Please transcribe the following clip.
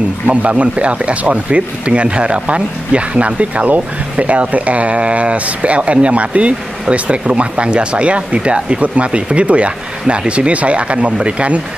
Membangun PLTS on grid dengan harapan ya nanti kalau PLTS PLN-nya mati, listrik rumah tangga saya tidak ikut mati, begitu ya. Nah, di sini saya akan memberikan